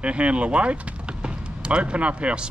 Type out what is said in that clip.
Our handle away, open up our